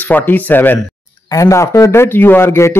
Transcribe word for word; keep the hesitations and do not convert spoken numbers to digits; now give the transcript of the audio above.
forty-seven, and after that you are getting